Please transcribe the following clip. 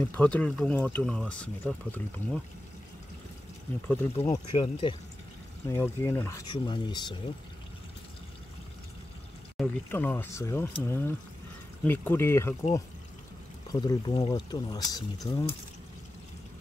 버들붕어도 나왔습니다. 버들붕어. 버들붕어 귀한데 여기에는 아주 많이 있어요. 여기 또 나왔어요. 미꾸리하고 버들붕어가 또 나왔습니다.